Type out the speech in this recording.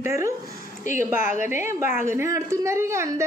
ఇక బాగానే బాగానే ఆడుతున్నారు ఇక అందరు.